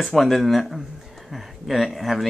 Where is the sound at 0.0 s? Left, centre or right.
Centre.